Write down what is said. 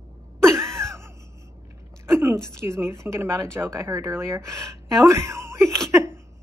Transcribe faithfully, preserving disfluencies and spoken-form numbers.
Excuse me, thinking about a joke I heard earlier. Now we can.